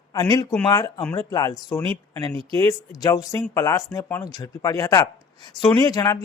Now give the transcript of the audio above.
અનિલ કુમાર અમૃતલાલ સોની અને નિકેશ જવસિંહ પલાસને પણ ઝડપી પાડ્યા હતા. સોનીએ જણાવ્યું.